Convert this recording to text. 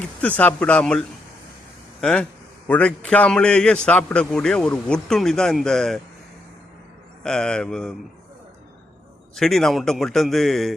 உழைத்து சாப்பிடாமல் உழைக்காமலேயே சாப்பிடக்கூடிய ஒரு ஒட்டுண்ணி தான் இந்த செடி. நான் மட்டும் உங்கள்கிட்ட வந்து.